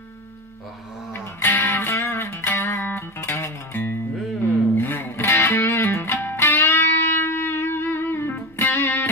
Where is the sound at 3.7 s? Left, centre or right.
Left.